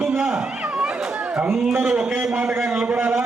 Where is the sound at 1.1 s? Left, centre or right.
Right.